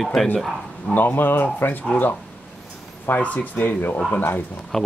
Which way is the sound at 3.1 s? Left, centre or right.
Left.